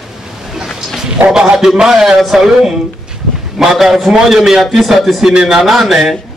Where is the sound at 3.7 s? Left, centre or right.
Centre.